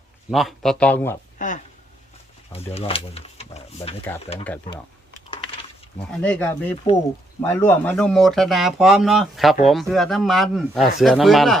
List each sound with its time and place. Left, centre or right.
0.3 s speech: centre
1.4 s speech: left
2.7 s speech: left
6.0 s speech: centre